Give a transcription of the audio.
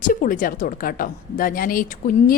പുളി ചേർത്ത് കൊടുക്കാം കേട്ടോ. ഇതാ ഞാൻ ഈ കുഞ്ഞ്